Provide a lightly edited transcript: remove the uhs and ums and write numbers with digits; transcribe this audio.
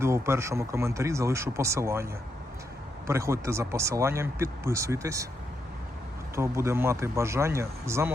У першому коментарі залишу посилання. Переходьте за посиланням, підписуйтесь. Хто буде мати бажання, замовляйте.